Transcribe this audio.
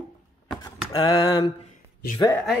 Je vais